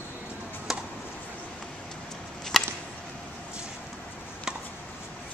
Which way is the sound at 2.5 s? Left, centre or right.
Centre.